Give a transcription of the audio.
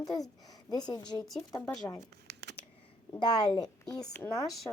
10 життів та бажань. Далі із нашого.